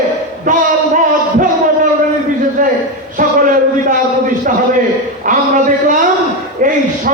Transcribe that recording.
দল, মত, ধর্ম, বর্ণ নির্বিশেষে সকলের অধিকার প্রতিষ্ঠা হবে। আমরা দেখলাম এই।